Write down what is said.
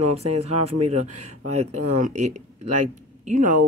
What I'm saying? It's hard for me to like, you know,